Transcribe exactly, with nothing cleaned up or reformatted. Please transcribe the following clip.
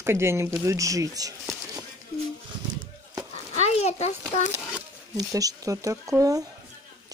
Где они будут жить? А это что? Это что такое?